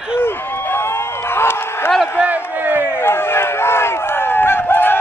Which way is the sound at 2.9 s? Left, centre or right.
Left.